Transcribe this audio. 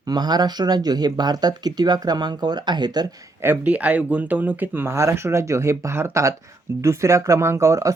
महाराष्ट्र राज्य हे भारतात कितव्या क्रमांकावर आहे? तर FDI गुंतवणुकीत महाराष्ट्र राज्य हे भारतात दुसऱ्या क्रमांकावर.